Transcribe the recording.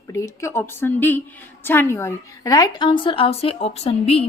April કે option D January. Right answer આવશે option B.